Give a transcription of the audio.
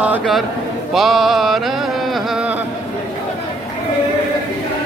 सागर पार।